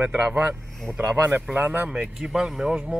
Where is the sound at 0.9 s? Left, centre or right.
Right.